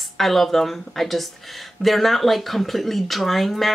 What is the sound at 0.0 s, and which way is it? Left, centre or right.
Speech, centre.